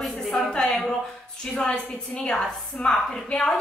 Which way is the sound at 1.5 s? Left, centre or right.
Centre.